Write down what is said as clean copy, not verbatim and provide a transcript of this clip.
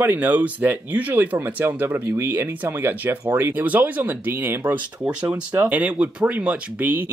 Everybody knows that usually for Mattel and WWE, anytime we got Jeff Hardy, it was always on the Dean Ambrose torso and stuff, and it would pretty much be